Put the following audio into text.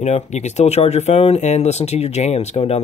You can still charge your phone and listen to your jams going down